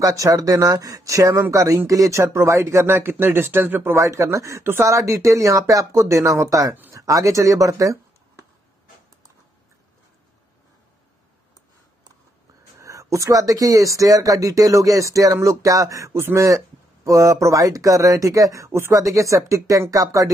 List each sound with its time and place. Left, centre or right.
0.0 s speech: right
3.9 s speech: right
12.7 s speech: right